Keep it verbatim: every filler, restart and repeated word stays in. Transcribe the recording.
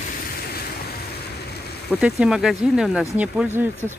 Вот эти магазины у нас не пользуются.